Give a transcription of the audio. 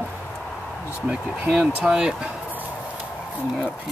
Just make it hand tight on that piece.